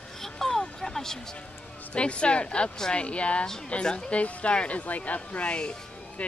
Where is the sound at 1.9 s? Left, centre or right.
Left.